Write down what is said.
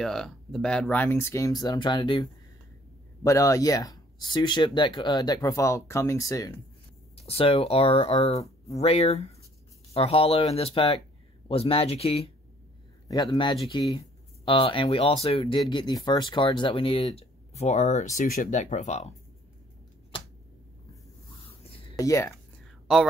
The bad rhyming schemes that I'm trying to do. But yeah, Suship deck profile coming soon. So our rare, our holo in this pack was Magikey. We got the Magikey. And we also did get the first cards that we needed for our Suship deck profile. Yeah. All